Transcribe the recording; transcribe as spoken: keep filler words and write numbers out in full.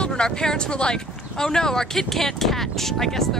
Our parents were like, oh no, our kid can't catch. I guess they're